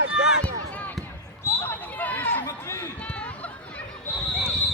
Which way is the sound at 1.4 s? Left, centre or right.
Left.